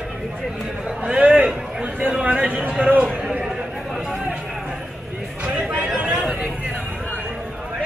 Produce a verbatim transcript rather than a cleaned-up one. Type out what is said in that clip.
कुलचे लवाना शुरू करो।